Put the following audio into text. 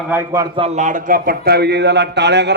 गायकवाडचा लाडका पट्टा विजयी झाला. टाळ्या करा.